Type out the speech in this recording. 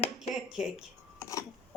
Kek kek.